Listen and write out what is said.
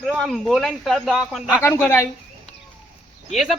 આમ બોલાઈને તરત દવાખાને. આ કાનું ઘર આવ્યું? એ સબ.